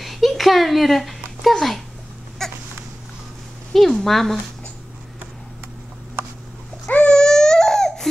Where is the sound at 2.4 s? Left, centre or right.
Centre.